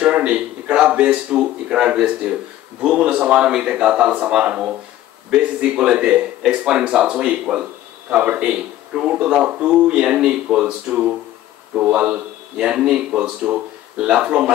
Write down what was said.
చూడండి, ఇక్కడ బేస్ 2, ఇక్కడ బేస్ 2, భూములు సమానం అయితే ఘాతాలు సమానము, బేసిస్ ఈక్వల్ అయితే exponents also equal. కాబట్టి 2 to the 2n equals to 12, n equals to లెఫ్ట్లో.